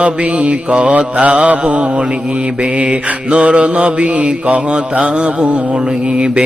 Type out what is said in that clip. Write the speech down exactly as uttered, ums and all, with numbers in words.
নবী কথা বলিবে, নূর নবী কথা বলিবে।